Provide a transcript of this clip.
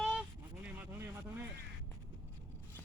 มาทางนี้มาทางนี้มาทางนี้